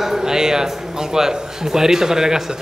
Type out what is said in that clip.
Ahí a un cuadro. Un cuadrito para la casa.